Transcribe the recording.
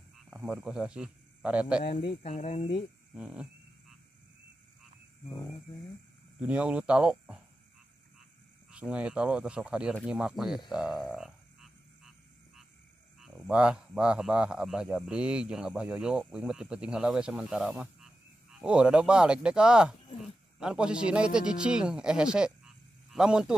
Ahmad Kosasi Parete. Kang Randy, Kang Randy. Heeh. Dunia Ulu Talo. Sungai Talo atau sok hadir nyimak we tah. Bah, bah, bah, Abah Jabrik jeung Abah Yoyo uing mah ti peuting heula we sementara mah. Oh, rada balik deh kah. Ngan posisina itu cicing, hese. Lamun tuh.